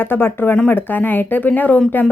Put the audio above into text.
Butter വേണം എടുക്കാനായിട്ട്. പിന്നെ റൂം.